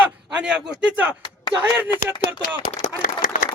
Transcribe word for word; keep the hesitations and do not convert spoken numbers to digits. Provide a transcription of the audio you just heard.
आणि या गोष्टीचा जाहीर निषेध करतो आणि.